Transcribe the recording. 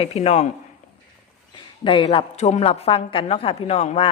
พี่น้อง ได้รับชมรับฟังกันเนาะค่ะพี่น้องว่า